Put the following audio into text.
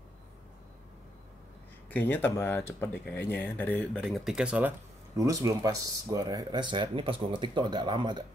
Kayaknya tambah cepet deh kayaknya ya dari ngetiknya, soalnya dulu sebelum pas gue reset, ini pas gue ngetik tuh agak lama, agak.